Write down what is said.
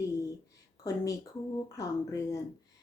ดี คนมีคู่ครองเรือน